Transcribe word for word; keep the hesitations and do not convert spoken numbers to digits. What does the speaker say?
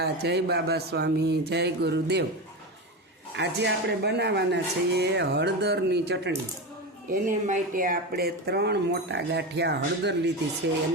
જય બાબા સ્વામી, જય ગુરુદેવ. આજે આપણે બનાવવાના છીએ હળદરની ચટણી. એને માટે આપણે ત્રણ મોટા ગાંઠિયા હળદર લીધી છે.